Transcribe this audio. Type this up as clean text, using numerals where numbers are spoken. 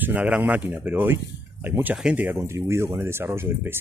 Es una gran máquina, pero hoy hay mucha gente que ha contribuido con el desarrollo del PC.